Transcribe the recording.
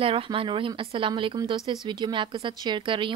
बिस्मिल्लाहिर्रहमानिर्रहीम। अस्सलाम वालेकुम दोस्तों, इस वीडियो में आपके साथ शेयर कर रही हूँ।